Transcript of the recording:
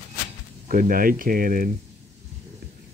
Good night, Cannon.